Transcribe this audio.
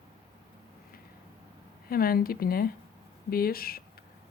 Hemen dibine 1.